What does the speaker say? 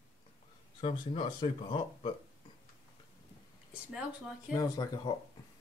So obviously not a super hot, but it smells like it. Smells like a hot.